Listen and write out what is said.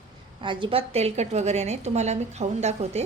अजिबात तेलकट वगैरे नाही. तुम्हाला मी खाऊन दाखवते.